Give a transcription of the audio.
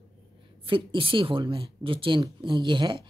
फिर इसी होल में जो चेन ये है।